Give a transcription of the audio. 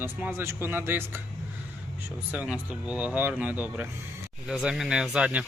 Смазочку на диск, щоб все у нас тут було гарно і добре. Для заміни задніх.